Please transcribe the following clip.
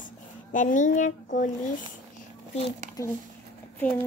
La niña Colis.